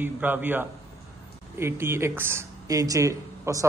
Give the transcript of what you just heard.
Bravia ATX AJ ಹೊಸ.